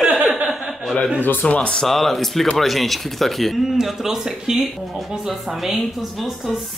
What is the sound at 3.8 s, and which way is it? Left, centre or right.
Speech, centre.